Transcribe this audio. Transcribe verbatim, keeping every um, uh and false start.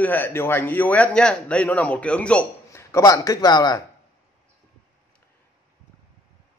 Hệ điều hành iOS nhé. Đây nó là một cái ứng dụng. Các bạn kích vào này.